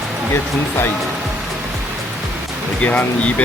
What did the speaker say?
이게 중 사이즈. 이게 한 200.